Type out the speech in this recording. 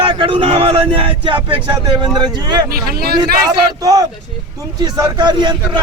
कडून आम्हाला न्यायाची अपेक्षा देवेंद्रजी, तुम्ही ताबडतोब तुमची सरकारी यंत्रणा.